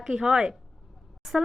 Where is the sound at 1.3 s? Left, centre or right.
Centre.